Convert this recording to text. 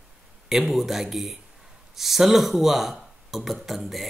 ಎಂಬುದಾಗಿ ಸಲಹುವ ಒಬ್ಬ ತಂದೆ.